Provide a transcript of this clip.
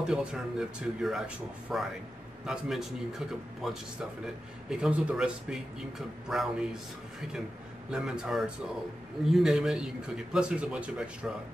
The alternative to your actual frying. Not to mention you can cook a bunch of stuff in it. It comes with a recipe. You can cook brownies, freaking lemon tarts, you name it, you can cook it. Plus there's a bunch of extra.